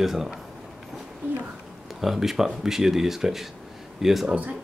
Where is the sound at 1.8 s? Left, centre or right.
Centre.